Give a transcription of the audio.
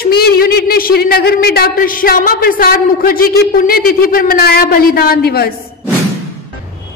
Kashmir unit ने श्रीनगर में doctor Shyama Prasad Mukherjee की पुण्यतिथि पर मनाया बलिदान दिवस।